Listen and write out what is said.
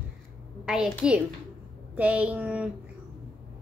Aí aqui tem.